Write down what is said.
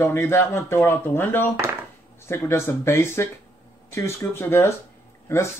Don't need that one. Throw it out the window. Stick with just a basic 2 scoops of this. And this